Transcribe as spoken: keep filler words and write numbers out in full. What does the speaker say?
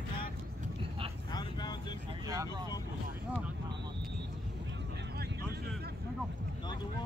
Out of bounds, incomplete, no fumble. Motion. Delta one.